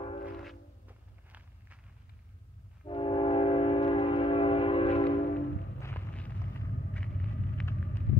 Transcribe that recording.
(no speech)